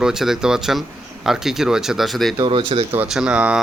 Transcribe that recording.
রয়েছে দেখতে পাচ্ছেন। আর কি কি রয়েছে তার সাথে এটাও রয়েছে দেখতে পাচ্ছেন।